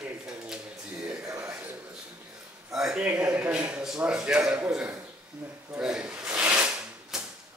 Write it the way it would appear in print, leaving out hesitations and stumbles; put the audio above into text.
Τι έκανε, Τι έκανε; Σπαθιά τα ακούσανε. Ναι.